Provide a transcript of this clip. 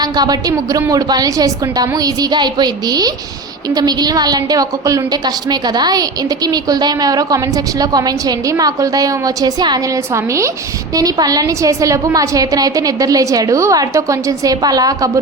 కాబట్టి ముగ్గురు మూడు పనులు చేసుకుంటాము, ఈజీగా అయిపోయిద్ది. ఇంకా మిగిలిన వాళ్ళంటే ఒక్కొక్కళ్ళు ఉంటే కష్టమే కదా. ఇంతకీ మీ కులదైవం ఎవరో కామెంట్ సెక్షన్లో కామెంట్ చేయండి. మా కులదైవం వచ్చేసి ఆంజనేయ స్వామి. నేను ఈ పనులన్నీ చేసేలోపు మా చేతనైతే నిద్ర లేచాడు. వాడితో కొంచెం సేపు అలా కబుర్లు.